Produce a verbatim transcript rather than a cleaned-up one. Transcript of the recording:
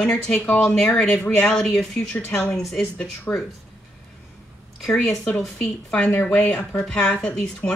Winner-take-all narrative reality of future tellings is the truth. Curious little feet find their way up her path at least one.